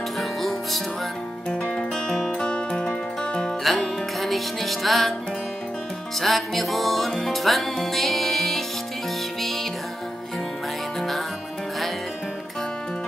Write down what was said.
Rufst du an. Lang kann ich nicht warten, sag mir wo und wann ich dich wieder in meinen Armen halten kann.